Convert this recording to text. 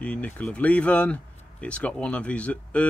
Jean Nicol of Leven. It's got one of his